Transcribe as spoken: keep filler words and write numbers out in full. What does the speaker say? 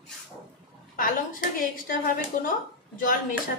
পালং শাকে এক্সট্রাভাবে কোনো জল মেশাতে।